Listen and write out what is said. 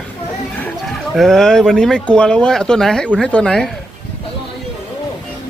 เอ้ยวันนี้ไม่กลัวแล้วเว้ยเอาตัวไหนให้อุ่นให้ตัวไหน